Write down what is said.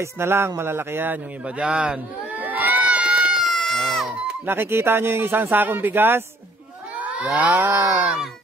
Na lang, malalaki yan yung iba dyan. Oh. Nakikita nyo yung isang sakong bigas? Yan.